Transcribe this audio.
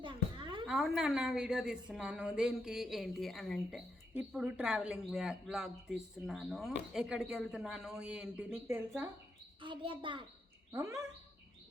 అవును నాన్న, వీడియో తీస్తున్నాను. దేనికి ఏంటి అని అంటే ఇప్పుడు ట్రావెలింగ్ వ్లాగ్ తీస్తున్నాను. ఎక్కడికి వెళ్తున్నాను ఏంటి నీకు తెలుసా? హైదరాబాద్. అమ్మా.